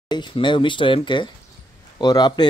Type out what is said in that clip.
मैं हूँ mister MK और आपने।